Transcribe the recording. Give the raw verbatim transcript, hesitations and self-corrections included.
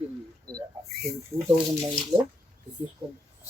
Two thousand నైన్లో British.